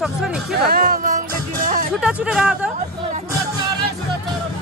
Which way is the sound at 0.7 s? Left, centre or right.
Right.